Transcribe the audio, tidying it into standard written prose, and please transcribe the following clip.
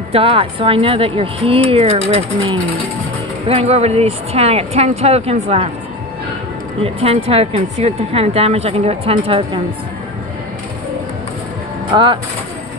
Dot, so I know that you're here with me. We're going to go over to these 10. I got 10 tokens left. I got 10 tokens. See what kind of damage I can do at 10 tokens.